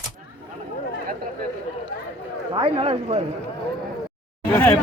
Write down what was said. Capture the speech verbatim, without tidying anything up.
காய் நல்லா இருக்கு பாருங்க.